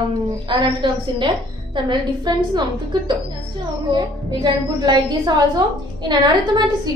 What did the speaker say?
ആ രണ്ട് ടേംസിന്റെ തമ്മിൽ ഡിഫറൻസ് നമുക്ക് കിട്ടും. നെക്സ്റ്റ് നോക്കൂ, we can put like this also in an arithmetic.